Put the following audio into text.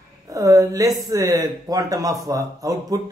Less quantum of output.